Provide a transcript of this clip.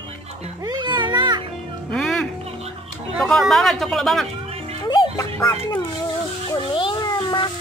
Enak. Coklat banget, coklat banget. Ini coklat kuning sama.